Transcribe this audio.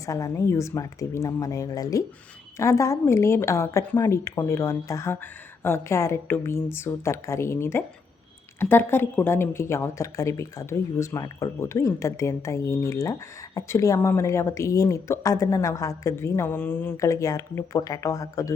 ಮಸಾಲಾನೇ use ಮಾಡ್ತೀವಿ ನಮ್ಮ ಮನೆಗಳಲ್ಲಿ. ಅದಾದಮೇಲೆ ಕಟ್ ಮಾಡಿ ಇಟ್ಕೊಂಡಿರುವಂತಹ ಕ್ಯಾರೆಟು, ಬೀನ್ಸು, ತರಕಾರಿ ಏನಿದೆ, ತರಕಾರಿ ಕೂಡ ನಿಮಗೆ ಯಾವ ತರಕಾರಿ ಬೇಕಾದರೂ ಯೂಸ್ ಮಾಡ್ಕೊಳ್ಬೋದು, ಇಂಥದ್ದೇ ಅಂತ ಏನಿಲ್ಲ. ಆ್ಯಕ್ಚುಲಿ ಅಮ್ಮ ಮನೇಲಿ ಅವತ್ತು ಏನಿತ್ತು ಅದನ್ನು ನಾವು ಹಾಕಿದ್ವಿ. ನಾವು ನಮ್ಗಳಿಗೆ ಯಾರಿಗೂ ಪೊಟ್ಯಾಟೊ ಹಾಕೋದು.